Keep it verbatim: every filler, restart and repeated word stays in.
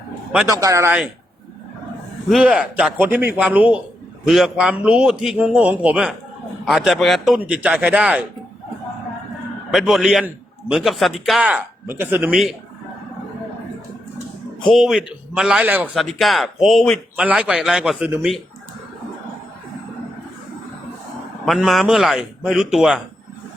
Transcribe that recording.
ไม่ต้องการอะไร เพื่อจากคนที่มีความรู้เพื่อความรู้ที่โง่ๆของผมอ่ะอาจจะไปกระตุ้นจิตใจใครได้ เป็นบทเรียนเหมือนกับซาติก้า เหมือนกับสึนามิ โควิด มันร้ายแรงกว่าซาติก้า โควิด มันร้ายกว่าแรงกว่าสึนามิ มันมาเมื่อไหร่ ไม่รู้ตัว